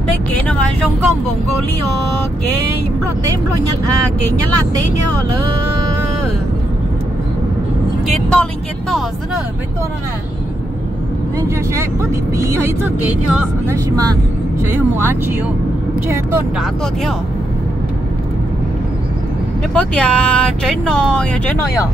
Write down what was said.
Đây kế nó mà rong con bông cô li ô kế lo té lo nhặt à kế nhặt là té theo lơ kế to lên kế to xí nữa phải to nó nè nên cho sẽ bớt tí tí hay cho kế theo nó是mà sẽ mua ăn chiều che tôn đã to theo. Nếu bớt tiền trái nó.